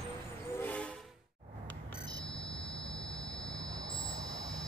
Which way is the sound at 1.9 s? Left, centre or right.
Centre.